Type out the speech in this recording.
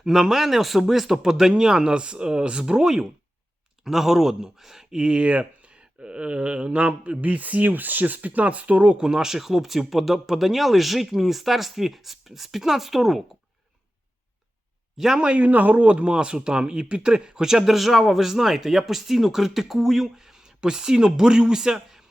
На мене особисто подання на зброю нагородну і на бійців ще з 15-го року, наших хлопців, подання лежить в міністерстві з 15-го року. Я маю і нагород масу там, і хоча держава, ви ж знаєте, я постійно критикую, постійно борюся.